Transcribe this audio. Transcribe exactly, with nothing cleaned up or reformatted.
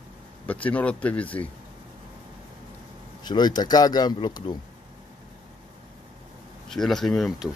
בצינורות P V C. שלא ייתקע גם ולא כלום. שיהיה לכם יום טוב.